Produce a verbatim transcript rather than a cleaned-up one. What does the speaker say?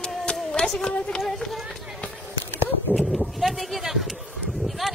ऐसे करो, ऐसे करो, ऐसे करो। इधर देखिए, इधर इधर।